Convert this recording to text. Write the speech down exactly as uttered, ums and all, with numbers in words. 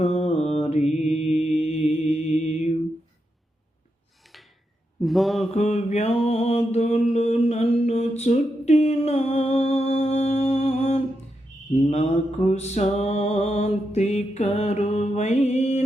బహువ్యాధులు నన్ను చుట్టినా, నాకు శాంతి కరువైనా.